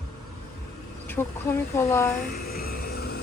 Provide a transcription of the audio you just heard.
Çok komik olay.